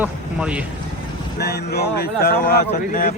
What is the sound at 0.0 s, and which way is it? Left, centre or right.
Speech, centre.